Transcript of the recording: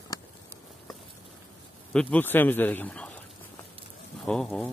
Бүт бул семиздер экен мыналар. Ого.